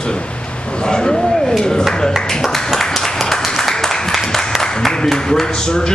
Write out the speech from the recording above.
And you'll be a great surgeon.